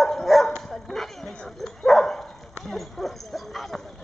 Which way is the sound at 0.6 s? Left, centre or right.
Centre.